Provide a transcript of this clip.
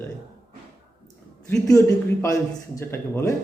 যায়। তৃতীয় degree piles যেটাকে বলে।